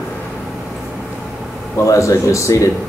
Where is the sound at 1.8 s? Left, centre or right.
Left.